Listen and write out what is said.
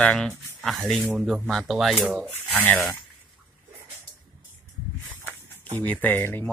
Ahli ngunduh matoa yo angel. Ki wite.